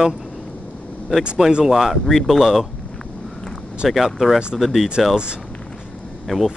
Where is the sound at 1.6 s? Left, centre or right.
Centre.